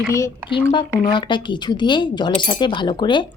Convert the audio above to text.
দিয়ে কিংবা কোনো একটা কিছু দিয়ে জলের সাথে ভালো করে।